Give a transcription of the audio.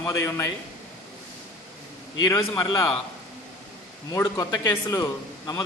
నమోదై ఉన్నాయి. ఈరోజు మరలా 3 కొత్త కేసులు నమోదు.